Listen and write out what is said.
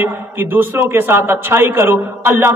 कि दूसरों के साथ अच्छाई करो, अल्लाह।